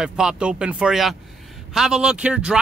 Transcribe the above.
I've popped open for you. Have a look here.